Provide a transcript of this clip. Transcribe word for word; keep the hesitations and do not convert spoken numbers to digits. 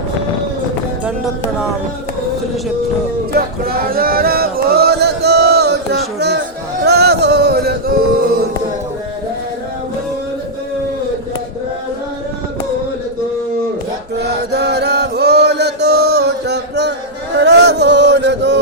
दंडवत प्रणाम. श्री क्षेत्र चक्रधर बोलतो, चक्रधर बोलतो, चक्रधर बोलतो, चक्रधर बोलतो.